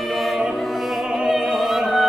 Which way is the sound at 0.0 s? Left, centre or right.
Centre.